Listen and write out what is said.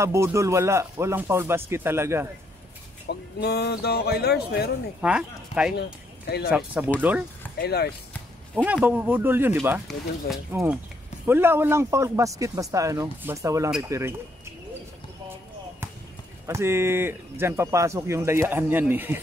Budol, wala. Walang foul basket talaga. Pag nanonood ako kay Lars, meron eh. Ha? Kay? Kay Lars. Sa budol? Kay Lars. Oo nga, budol yun, di ba? Budol ba yun? Oo. Walang foul basket basta ano, basta walang referee. Kasi diyan papasok yung dayaan yan eh.